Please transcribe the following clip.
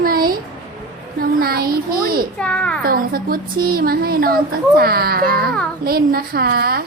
ไหม น้องไนท์ที่ จ้า ส่งสกุชชี่มาให้น้องจ๊ะจ๋าเล่นนะคะ